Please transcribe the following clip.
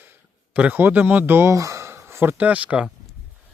Переходимо до фортешка.